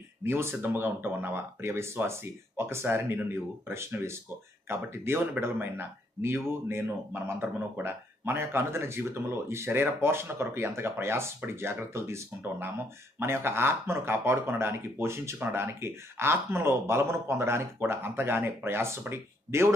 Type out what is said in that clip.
నీవు సిద్ధముగా ఉంటూ ఉన్నావా? ప్రియ విశ్వాసి, ఒకసారి నిన్ను నీవు ప్రశ్న వేసుకో. కాబట్టి దేవుని బిడలమైన నీవు, నేను, మనమందరమును కూడా మన యొక్క అనుదిన జీవితంలో ఈ శరీర పోషణ కొరకు ఎంతగా ప్రయాసపడి జాగ్రత్తలు తీసుకుంటూ ఉన్నామో, మన యొక్క ఆత్మను కాపాడుకొనడానికి, పోషించుకొనడానికి, ఆత్మలో బలమును పొందడానికి కూడా అంతగానే ప్రయాసపడి దేవుడు.